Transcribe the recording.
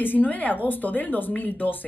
19 de agosto del 2012.